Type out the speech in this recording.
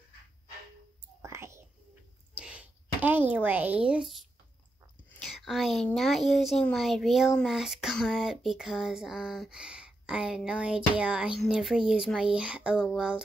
Bye. Anyways, I am not using my real mascot because I have no idea. I never use my LOL.